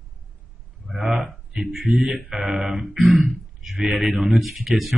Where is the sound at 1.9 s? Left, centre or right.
Centre.